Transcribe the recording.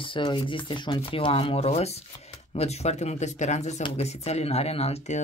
Să existe și un trio amoros. Văd și foarte multă speranță să vă găsiți alinare în alte.